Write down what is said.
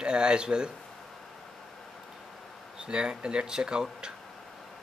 As well. So let's check out.